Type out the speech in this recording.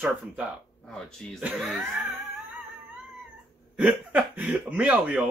Start from top. Oh, jeez Louise. Emilio.